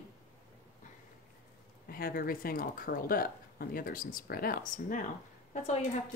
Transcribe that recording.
I have everything all curled up on the others and spread out. So now that's all you have to